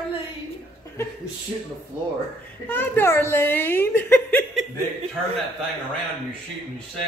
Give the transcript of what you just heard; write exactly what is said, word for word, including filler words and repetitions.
Darlene. He's shooting the floor. Hi, Darlene. Dick, turn that thing around. You're shooting yourself.